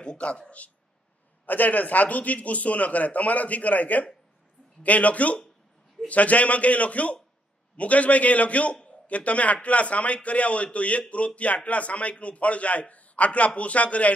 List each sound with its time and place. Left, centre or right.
0.0 s speech: left
1.4 s a man's voice: left